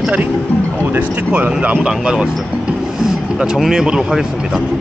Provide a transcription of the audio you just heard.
짜리? 내 스티커였는데 아무도 안 가져갔어요. 일단 정리해 보도록 하겠습니다.